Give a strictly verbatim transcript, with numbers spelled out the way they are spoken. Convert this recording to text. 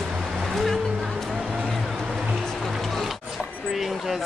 Free angels.